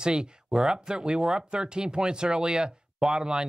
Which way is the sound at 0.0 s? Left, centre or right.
Right.